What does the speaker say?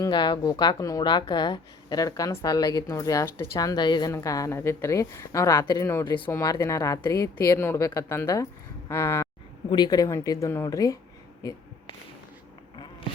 ಹಿಂಗೆ ಗೋಕಾಕ್ ನೋಡಾಕ ಎರಡು ಕಣ್ಣು ಸಾಲಾಗಿತ್ತು ನೋಡ್ರಿ, ಅಷ್ಟು ಚಂದ ಇದನ್ನು ಕಾಣತೈತೆ ರೀ. ನಾವು ರಾತ್ರಿ ನೋಡ್ರಿ, ಸೋಮವಾರ ದಿನ ರಾತ್ರಿ ತೇರು ನೋಡ್ಬೇಕಂತಂದು ಗುಡಿ ಕಡೆ ಹೊಂಟಿದ್ದು ನೋಡ್ರಿ.